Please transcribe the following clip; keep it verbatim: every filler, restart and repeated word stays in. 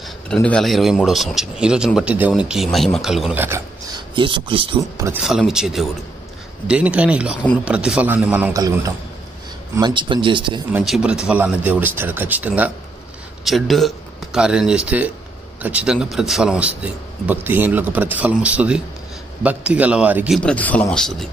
రెండు వేల ఇరవై మూడవ సంవత్సరం. ఈ రోజును బట్టి దేవునికి మహిమ కలుగునుగాక. యేసుక్రీస్తు ప్రతిఫలం ఇచ్చే దేవుడు. దేనికైనా ఈ లోకంలో ప్రతిఫలాన్ని మనం కలిగి ఉంటాం. మంచి పని చేస్తే మంచి ప్రతిఫలాన్ని దేవుడిస్తాడు ఖచ్చితంగా. చెడ్డు కార్యం చేస్తే ఖచ్చితంగా ప్రతిఫలం వస్తుంది. భక్తిహీనులకు ప్రతిఫలం వస్తుంది, భక్తి గలవారికి ప్రతిఫలం వస్తుంది.